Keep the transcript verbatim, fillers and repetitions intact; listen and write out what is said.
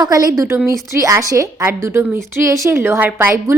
সকালে দুটো মিস্ত্রি আসে আর দুটো মিস্ত্রি এসে লোহার পাইপগুলো।